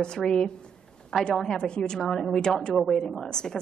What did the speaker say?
Three, I don't have a huge amount, and we don't do a waiting list because